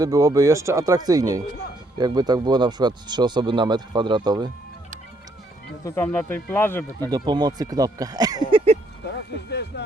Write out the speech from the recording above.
Byłoby jeszcze atrakcyjniej. Jakby tak było na przykład trzy osoby na metr kwadratowy. No to tam na tej plaży by tak I do pomocy kropka. Teraz już wiesz.